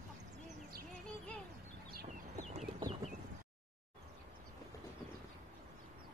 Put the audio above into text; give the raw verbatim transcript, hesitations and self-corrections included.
Vieni, vieni, vieni.